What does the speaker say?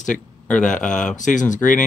Or that Season's Greeting.